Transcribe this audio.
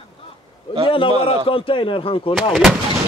Jiena wara l-container ħa nkun hawn.